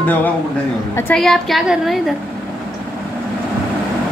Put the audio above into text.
होगा वो बुढ़े नहीं होगा। अच्छा ये आप क्या कर रहे हैं इधर?